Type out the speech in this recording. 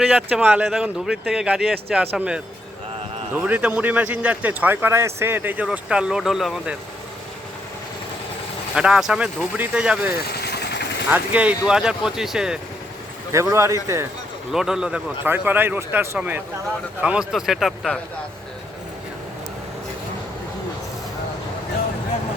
যাচ্ছে মাল, এই দেখুন ধুবড়ির থেকে গাড়ি এসছে আসামের। ধুবড়িতে মুড়ি মেশিন যাচ্ছে, 6 কড়াইয়ের সেট। এই যে রোস্টার লোড হলো আমাদের, এটা আসামের ধুবড়িতে যাবে আজকেই 2025-এ ফেব্রুয়ারিতে লোড হলো। দেখুন 6 কড়াই রোস্টার সমেত সমস্ত সেট আপটা।